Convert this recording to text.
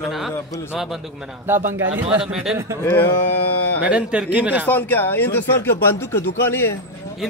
ᱢᱮᱱᱟᱜᱼᱟ, ᱱᱚᱣᱟ ᱵᱟᱱᱫᱩᱠ ᱢᱮᱱᱟᱜᱼᱟ᱾ दा बंगाली। ᱟᱨ ᱱᱚᱣᱟ ᱫᱚ ᱢᱮᱰ ᱤᱱ ᱴᱟᱨᱠᱤ ᱢᱮᱱᱟᱜᱼᱟ᱾ हिंदुस्तान का बंदूक का दुकान ही है।